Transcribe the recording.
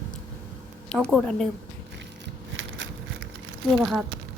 เอากดอันเดิม นี่นะครับ